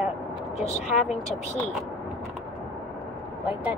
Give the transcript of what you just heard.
Just having to pee. Like, that.